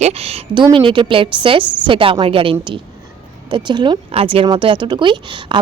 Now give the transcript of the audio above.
2 মিনিটে প্লেট শেষ, সেটা আমার গ্যারেন্টি। তো চলুন আজকের মতো এতটুকুই।